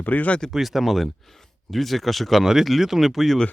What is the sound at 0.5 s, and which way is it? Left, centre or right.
Speech, centre.